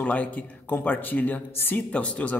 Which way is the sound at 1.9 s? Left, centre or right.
Left.